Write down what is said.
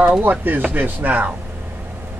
What is this now?